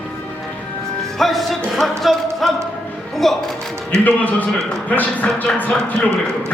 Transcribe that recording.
84.3 통과. 임동원 선수는 84.3kg으로.